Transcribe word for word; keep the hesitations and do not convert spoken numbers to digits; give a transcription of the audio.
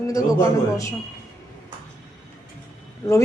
তুমি তো দোকানে বসো। রবি।